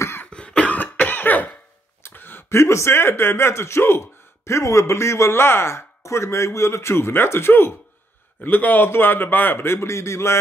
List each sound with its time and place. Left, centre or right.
0.5 s cough: left
2.0 s speech: left
8.4 s a man's voice: left